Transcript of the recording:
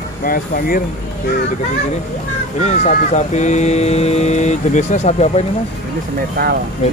Mas Panggir di dekat sini. Ini sapi-sapi jenisnya sapi apa ini, Mas? Ini semetal.